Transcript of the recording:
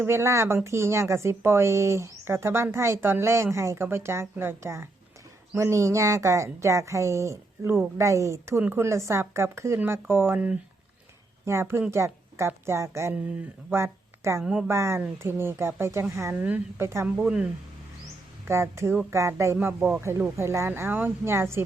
เวลาบางทีย่าก็สิปล่อยรัฐบาลไทยตอนแลงให้ก็บ่จักแล้วจ้ะ มื้อนี้ย่าก็อยากให้ลูกได้ทุนคุณทรัพย์กลับคืนมาก่อน ย่าเพิ่งจะกลับจากอันวัดกลางหมู่บ้าน ทีนี้ก็ไปจังหันไปทำบุญ ก็ถือโอกาสได้มาบอกให้ลูกให้หลาน เอา ย่าสิ